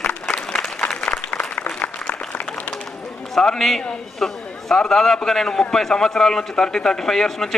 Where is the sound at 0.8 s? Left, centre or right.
Centre.